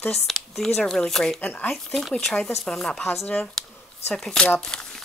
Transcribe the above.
These are really great. And I think we tried this, but I'm not positive. So I picked it up.